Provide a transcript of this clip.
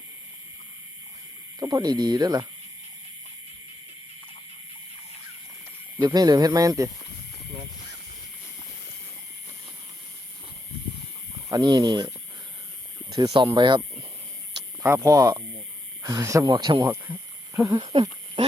ก็พอดีๆเด้อล่ะ เดี๋ยวพี่เหลือเฮ็ดแม่นติ อันนี้นี่ ถือซ่อมไปครับ พาพ่อ สมวกสมวก